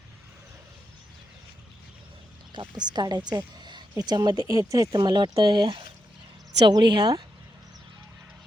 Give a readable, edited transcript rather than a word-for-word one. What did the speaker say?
कापूस काढायचा आहे ह्याच्यामध्ये. ह्याचं मला वाटतं चवळी ह्या.